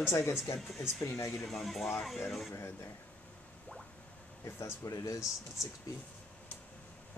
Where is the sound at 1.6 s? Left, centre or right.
Centre.